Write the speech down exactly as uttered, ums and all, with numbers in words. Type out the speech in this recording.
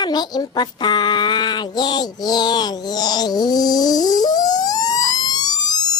मैं इम्पोस्टर, ये ये ये।